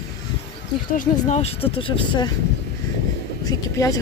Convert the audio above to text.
Ніхто ж не знав, що тут уже все. Скільки 5.